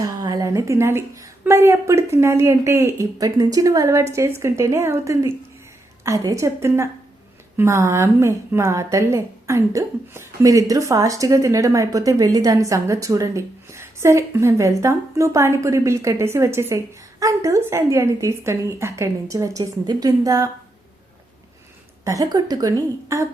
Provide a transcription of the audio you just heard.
చాలానే తినాలి. మరి అప్పుడు తినాలి అంటే ఇప్పటి నుంచి నువ్వు అలవాటు చేసుకుంటేనే అవుతుంది. అదే చెప్తున్నా. మా అమ్మే మా తల్లే అంటూ మీరిద్దరూ ఫాస్ట్గా తినడం అయిపోతే వెళ్ళి దాని సంగతి చూడండి. సరే మేము వెళ్తాం, నువ్వు పానీపూరి బిల్ కట్టేసి వచ్చేసేయ్ అంటూ సంధ్యాని తీసుకొని అక్కడి నుంచి వచ్చేసింది బృందా. తల కొట్టుకొని ఆ.